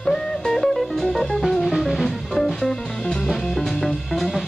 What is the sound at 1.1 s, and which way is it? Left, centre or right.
Music, centre.